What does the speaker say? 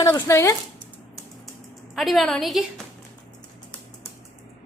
വേണോ കൃഷ്ണവിന്? അടി വേണോ? എണീക്ക്.